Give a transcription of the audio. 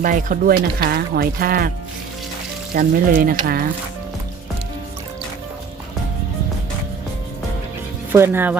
ใบเขาด้วยนะคะ หอยทาก กันไว้เลยนะคะ เฟิร์นฮาว